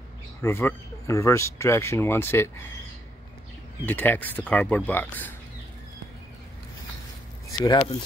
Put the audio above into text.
Reverse direction once it detects the cardboard box. See what happens.